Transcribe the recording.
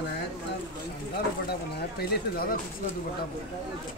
बनाया, इतना शानदार दुपट्टा बनाया, पहले से ज़्यादा खूबसूरत दुपट्टा बनाया।